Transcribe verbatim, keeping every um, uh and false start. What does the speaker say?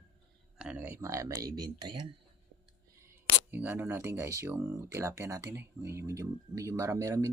Ano na guys, may, may ibenta yan. Yung ano natin guys, yung tilapia natin eh. Medyo, medyo, medyo marami-rami.